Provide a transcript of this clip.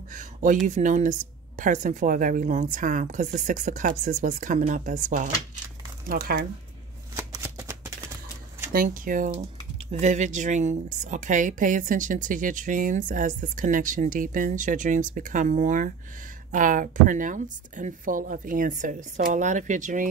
Or you've known this person for a very long time, because the Six of Cups is what's coming up as well. Okay. Thank you. Vivid dreams. Okay. Pay attention to your dreams as this connection deepens. Your dreams become more pronounced and full of answers. So a lot of your dreams